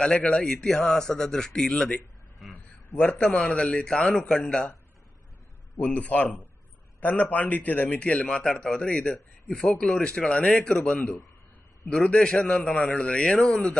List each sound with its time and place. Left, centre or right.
0.0 s a man's voice: centre
2.4 s a sound: centre
3.0 s a man's voice: centre
5.8 s a man's voice: left